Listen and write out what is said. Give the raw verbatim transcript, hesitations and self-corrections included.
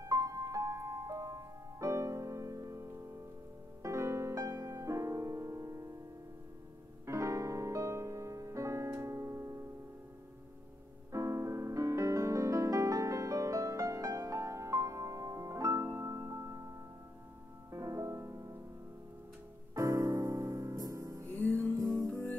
Embrace.